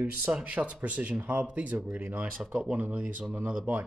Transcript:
Shutter Precision hub. These are really nice. I've got one of these on another bike.